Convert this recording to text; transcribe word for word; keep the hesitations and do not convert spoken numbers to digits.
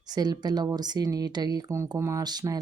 ಸೆಲ್ಫೆಲ್ಲ ಒರೆಸಿ ನೀಟಾಗಿ ಕುಂಕುಮ ಅರಿಶಿನ.